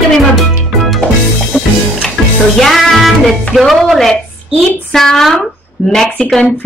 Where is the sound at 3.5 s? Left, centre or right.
Centre.